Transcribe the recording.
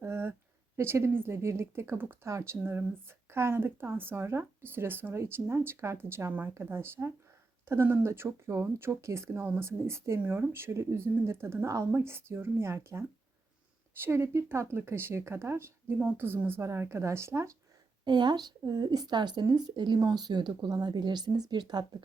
Reçelimizle birlikte kabuk tarçınlarımız kaynadıktan sonra bir süre sonra içinden çıkartacağım arkadaşlar. Tadının da çok yoğun, çok keskin olmasını istemiyorum. Şöyle üzümün de tadını almak istiyorum yerken. Şöyle bir tatlı kaşığı kadar limon tuzumuz var arkadaşlar. Eğer isterseniz limon suyu da kullanabilirsiniz. Bir tatlı